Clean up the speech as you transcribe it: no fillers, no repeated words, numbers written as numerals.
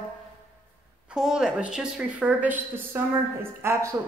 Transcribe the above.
Pool that was just refurbished this summer is absolutely